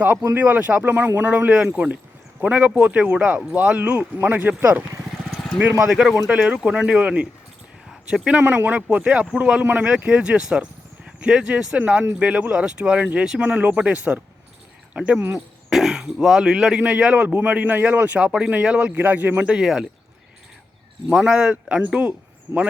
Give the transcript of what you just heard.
Shop ఉంది, వాళ్ళ షాప్లో మనం కొనడం లేదనుకోండి, కొనకపోతే కూడా వాళ్ళు మనకు చెప్తారు, మీరు మా దగ్గర కొంటలేరు కొనండి అని చెప్పినా మనం కొనకపోతే అప్పుడు వాళ్ళు మన మీద కేసు చేస్తారు. కేసు చేస్తే non bailable arrest warrant చేసి మనం లోపటేస్తారు. అంటే వాళ్ళు ఇల్లు అడిగినా ఇవ్వాలి, వాళ్ళు భూమి అడిగినా ఇవ్వాలి, వాళ్ళు షాప్ అడిగినా ఇవ్వాలి, వాళ్ళు గిరాకీ చేయమంటే చేయాలి. మన అంటూ మన.